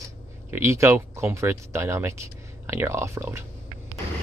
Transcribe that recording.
Your eco, comfort, dynamic, and your off-road.